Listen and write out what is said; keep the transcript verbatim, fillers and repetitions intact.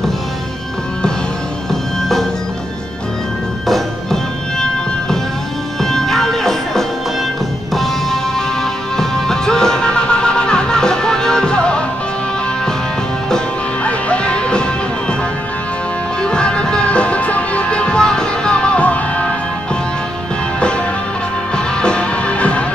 Now listen. I do you remember when I knocked upon your door? Hey, baby, you had the nerve to tell me you didn't want me no more.